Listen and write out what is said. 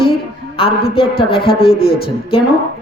আরবিতে একটা রেখা দিয়ে দিয়েছেন। কেন?